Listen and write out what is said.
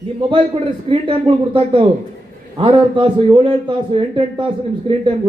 ನಿಮ್ಮ ಮೊಬೈಲ್ ಕೊಡ್ರಿ, ಸ್ಕ್ರೀನ್ ಟೈಮ್ಗಳು ಗುರ್ತಾಗ್ತಾವೆ. 6-6 ತಾಸು, 7-7 ತಾಸು, 8-8 ತಾಸು ನಿಮ್ಮ ಸ್ಕ್ರೀನ್ ಟೈಮ್ಗಳು.